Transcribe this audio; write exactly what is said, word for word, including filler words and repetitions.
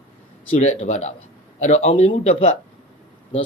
ဆိုတဲ့တပတ်တာပါ။အဲ့တော့အောင်မြင်မှုတစ်ဖက်နော်။